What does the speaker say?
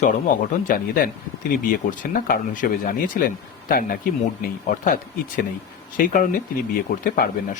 চরম অঘটন জানিয়ে দেন তিনি বিয়ে করছেন না। কারণ হিসেবে জানিয়েছিলেন তার নাকি মুড নেই, অর্থাৎ ইচ্ছে নেই, সেই কারণে তিনি বিয়ে করতে পারবেন না।